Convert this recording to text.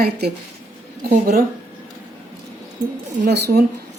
साहित्य: खोबरं, लसूण.